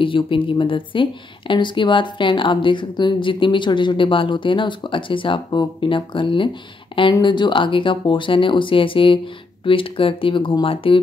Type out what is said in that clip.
You pin की मदद से। एंड उसके बाद फ्रेंड आप देख सकते हो जितने भी छोटे छोटे बाल होते हैं ना उसको अच्छे से आप पिन अप कर लें। एंड जो आगे का पोर्शन है उसे ऐसे ट्विस्ट करते हुए घुमाते हुए।